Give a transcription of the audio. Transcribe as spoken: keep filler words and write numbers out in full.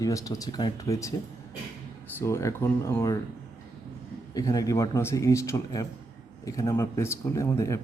ডিভাইসটা হচ্ছে কানেক্ট হয়েছে। সো এখন আমার এখানে একটি বাটন আছে ইনস্টল অ্যাপ, এখানে আমরা প্রেস করলে আমাদের অ্যাপ।